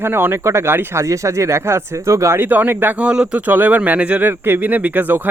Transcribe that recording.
এখানে অনেক কটা গাড়ি সাজিয়ে সাজিয়ে রাখা আছে। তো গাড়ি তো অনেক দেখা হলো, তো চলো এবার ম্যানেজারের কেবিনে, because ওখানে।